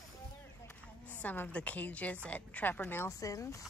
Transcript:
Some of the cages at Trapper Nelson's.